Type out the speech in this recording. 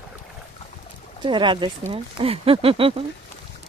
To je radosno.